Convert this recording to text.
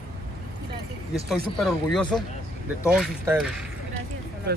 Gracias. Y estoy súper orgulloso de todos ustedes. Gracias.